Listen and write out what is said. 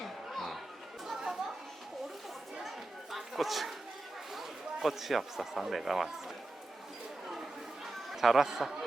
응. 꽃이 없어서 내가 왔어. 잘 왔어.